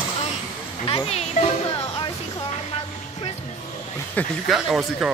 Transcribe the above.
I didn't even put an RC car on my Christmas. You got RC car.